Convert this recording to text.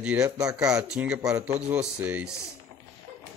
Direto da Caatinga para todos vocês.